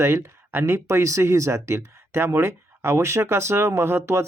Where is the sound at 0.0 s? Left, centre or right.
Right.